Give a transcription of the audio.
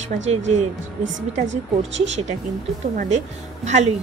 মাছের যে রেসিপিটা যে করছি সেটা কিন্তু তোমাদের ভালোই।